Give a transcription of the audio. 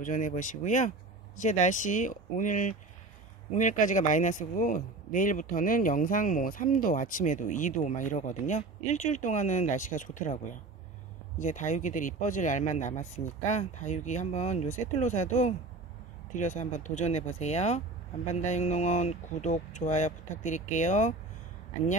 도전해 보시고요. 이제 날씨 오늘까지가 마이너스고 내일부터는 영상 뭐 3도, 아침에도 2도 막 이러거든요. 일주일 동안은 날씨가 좋더라고요. 이제 다육이들이 이뻐질 날만 남았으니까 다육이 한번 요 세툴로사도 들여서 한번 도전해 보세요. 반반다육농원 구독, 좋아요 부탁드릴게요. 안녕.